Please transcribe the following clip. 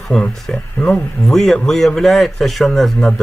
Функції. Ну, виявляється, що не знадобиться.